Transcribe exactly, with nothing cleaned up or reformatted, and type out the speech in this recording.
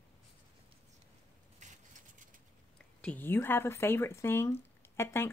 Do you have a favorite thing at Thanksgiving?